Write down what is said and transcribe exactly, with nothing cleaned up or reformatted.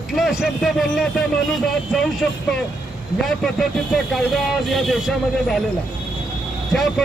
कुठला शब्द बोलला तर माणूस आज जाऊ शकतो, या पद्धतीचा कायदा आज या देशामध्ये झालेला आहे. ज्या.